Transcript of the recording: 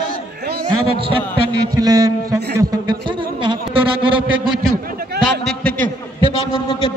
এবং শটটা নিয়েছিলেন সঙ্গে সঙ্গে তরুণ মাহাতো ওরফে গুজু ডান দিক থেকে দেবা মুর্মুকে।